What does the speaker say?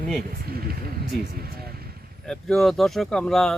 নিয়ে গেছে। জি জি জি। প্রিয় দর্শক, আমরা